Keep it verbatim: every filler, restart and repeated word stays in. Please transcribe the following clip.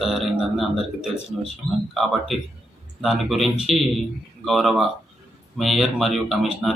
తయారైందని అందరికీ తెలిసిన విషయమే. కాబట్టి దాని గురించి గౌరవ మేయర్ మరియు కమిషనర్.